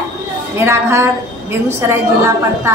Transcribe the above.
मेरा घर बेगूसराय जिला पड़ता।